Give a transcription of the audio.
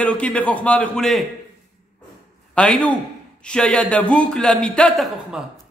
אלוקים בחוכמה וכולי. היינו, שהיה דבוק לאמיתת החוכמה.